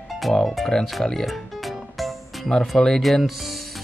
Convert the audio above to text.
Wow, keren sekali ya. Marvel Legends.